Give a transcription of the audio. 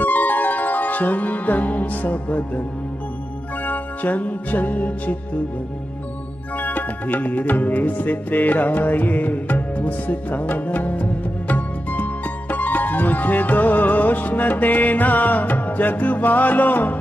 चंदन सा बदन चंचल चितवन, धीरे से तेरा ये मुस्काना। मुझे दोष न देना जग वालों।